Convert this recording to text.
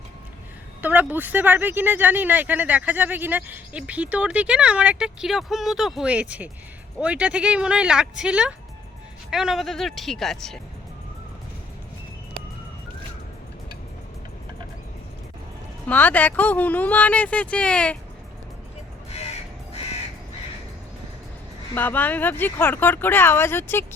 তোমরা বুঝতে পারবে কিনা জানি না, এখানে দেখা যাবে কিনা, এই ভিতর দিকে না আমার একটা কীরকম মতো হয়েছে, ওইটা থেকেই মনে হয় লাগছিল। এখন আপাতত ঠিক আছে। মা দেখো হনুমান এসেছে। বাবা আমি ভাবছি খড়খড় করে আওয়াজ হচ্ছে।